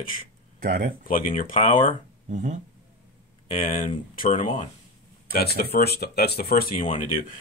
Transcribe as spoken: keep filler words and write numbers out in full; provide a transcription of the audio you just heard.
Got it. Plug in your power Mm-hmm. and turn them on. That's the Okay. first. That's the first thing you want to do.